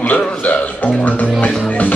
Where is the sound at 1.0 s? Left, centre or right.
Left.